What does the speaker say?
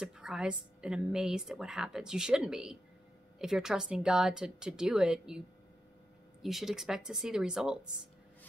Surprised and amazed at what happens. You shouldn't be. If you're trusting God to do it, you should expect to see the results.